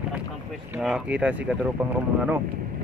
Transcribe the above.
Nakakita si Katropang Rom ng ano.